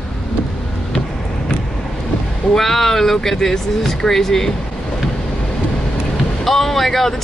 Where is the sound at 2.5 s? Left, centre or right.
Centre.